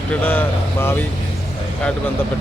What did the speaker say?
കുട്ടിയുടെ ഭാവി ആയിട്ട് ബന്ധപ്പെട്ട്.